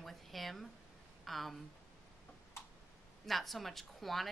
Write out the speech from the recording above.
With him, not so much quantity.